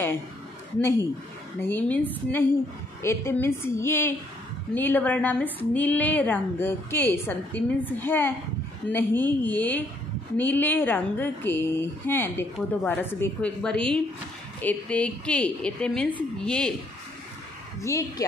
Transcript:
नहीं, नहीं मीन्स नहीं, एते मीन्स ये, नीलवर्णा मीन्स नीले रंग के, संति मीन्स है, नहीं ये नीले रंग के हैं। देखो दोबारा से देखो एक बारी, एते के, एते मीन्स ये क्या।